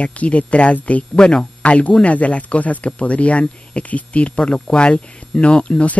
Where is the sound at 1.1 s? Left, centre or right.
Centre.